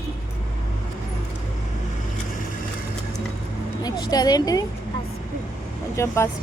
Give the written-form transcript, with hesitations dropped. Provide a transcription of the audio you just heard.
Next అదేంటిది? పసుపు. కొంచెం పసుపు.